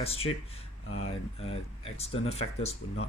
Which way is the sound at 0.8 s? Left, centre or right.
Left.